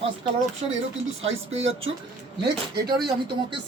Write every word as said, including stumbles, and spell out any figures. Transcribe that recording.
First colour option, এরও কিন্তু size পেয়ে যাচ্ছ। নেক্সট এটারই আমি তোমাকে।